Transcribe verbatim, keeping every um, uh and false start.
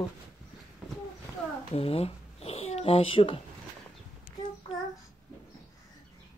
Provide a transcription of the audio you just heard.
Eh, shuka.